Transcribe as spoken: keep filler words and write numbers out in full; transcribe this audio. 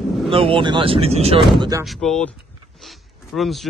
No warning lights or anything showing on the dashboard. Runs just